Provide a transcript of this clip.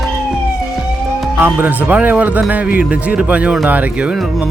Ambulance പഴയ പോലെ തന്നെ വീണ്ടും ചീറിപ്പാഞ്ഞുകൊണ്ട് ആരൊക്കെയോ വീണിട്ടുണ്ടെന്ന്.